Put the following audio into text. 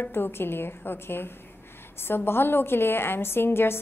2 के लिए, ओके, सो बहुत लोगों के लिए I am seeing there.